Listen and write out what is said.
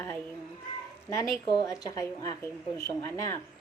Yung nanay ko at saka yung aking bunsong anak.